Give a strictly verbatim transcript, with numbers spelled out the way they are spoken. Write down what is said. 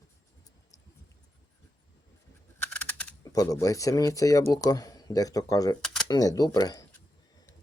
Подобається мені це яблуко. Дехто каже, недобре.